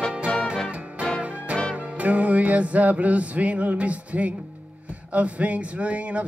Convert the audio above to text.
Nu er jeg så blevet svindelmistænkt og fængslet en.